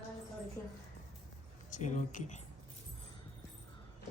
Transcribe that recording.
சரி, ஓகே.